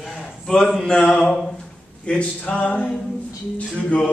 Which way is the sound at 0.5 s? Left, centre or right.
Centre.